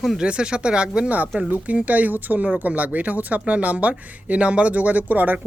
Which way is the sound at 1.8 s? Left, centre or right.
Right.